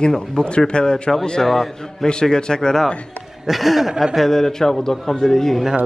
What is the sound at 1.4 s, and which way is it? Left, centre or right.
Speech, centre.